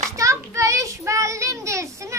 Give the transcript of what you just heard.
Kitab böyük müəllimdir.